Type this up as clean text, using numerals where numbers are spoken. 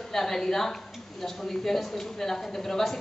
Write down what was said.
La realidad y las condiciones que sufre la gente, pero básicamente.